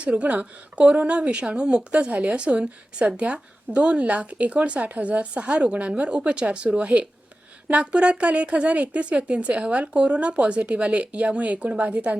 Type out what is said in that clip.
रुग्ण कोरोना विषाणू मुक्त झाले असून सध्या 2,59,006 रुग्णांवर उपचार सुरू आहे. नागपुरात काल 1031 व्यक्तींचे अहवाल कोरोना पॉझिटिव्ह आले. यामुळे एकूण बाधितांची.